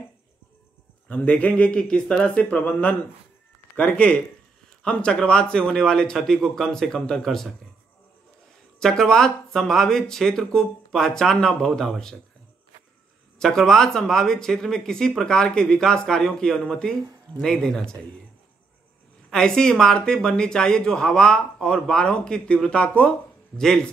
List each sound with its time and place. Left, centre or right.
1.0 s speech: left
3.7 s speech: left
7.2 s a man's voice: centre
8.7 s speech: centre
13.4 s speech: centre
19.3 s speech: centre
23.6 s speech: centre